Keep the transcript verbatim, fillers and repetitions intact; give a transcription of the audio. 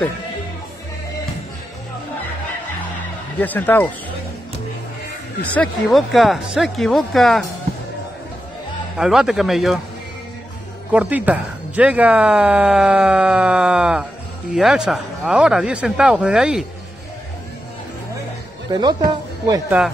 diez centavos. Y se equivoca, se equivoca. Al bate Camello. Cortita. Llega y alza. Ahora diez centavos desde ahí. Pelota puesta.